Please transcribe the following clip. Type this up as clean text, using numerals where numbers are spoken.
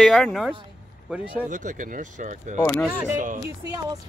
They are nurse? What do you say? It looked like a nurse shark. Oh, nurse shark. You see, I was.